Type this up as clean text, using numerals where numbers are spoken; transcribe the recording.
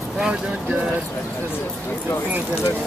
Oh, doing good.